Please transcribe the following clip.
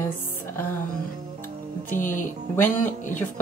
Is when you've